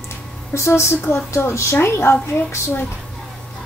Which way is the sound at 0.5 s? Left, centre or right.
Left.